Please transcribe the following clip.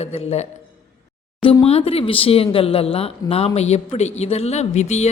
இல்லை. இது மாதிரி விஷயங்கள்லாம் நாம் எப்படி இதெல்லாம் விதியாக.